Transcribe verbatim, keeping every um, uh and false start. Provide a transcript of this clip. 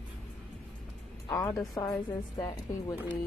All the sizes that he would need.